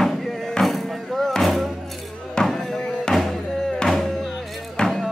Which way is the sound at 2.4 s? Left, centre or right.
Centre.